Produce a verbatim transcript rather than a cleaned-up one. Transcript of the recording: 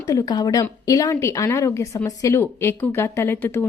కావడం, ఇలాంటి అనారోగ్య సమస్యలు ఎక్కువగా తలెత్తుతూ.